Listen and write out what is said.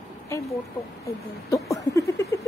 Ay, boto. Ay, boto.